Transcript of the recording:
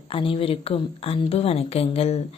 அனைவருக்கும் அன்பு வணக்கங்கள்.